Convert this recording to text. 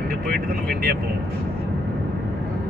இங்கே போயிட்டு தான் நம்ம இந்தியா போவோம்.